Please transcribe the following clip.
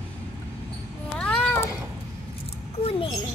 Ya. Kuning.